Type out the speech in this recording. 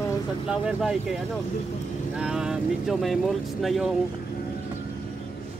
Sunflower bay kay ano, na medyo may molds na yung.